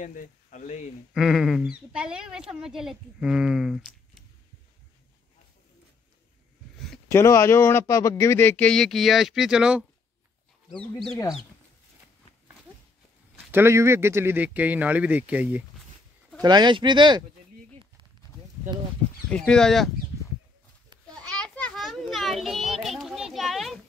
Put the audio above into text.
हल्ले ही नहीं। पहले भी मैं सब मजे लेती थी। चलो आ जाओ, हुण आपां अग्गे भी देख के आइए की है। इशप्रीत चलो। डोगू किधर गया? चलो यू भी अग्गे चलिए, देख के आइए, नाली भी देख के आइए। चल आ जा इशप्रीत। चलो। इशप्रीत आ जा। तो ऐसा हम नाली देखने जा रहे हैं।